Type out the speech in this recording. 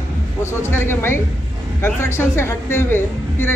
वो सोच करके मैं कंस्ट्रक्शन से हटते हुए फिर।